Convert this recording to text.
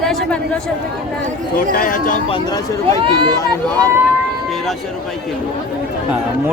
1300-1500 रुपये किलो आहे. छोटा याच्यावर 1500 रुपये किलो आणि हा 1300 रुपये किलो. हां.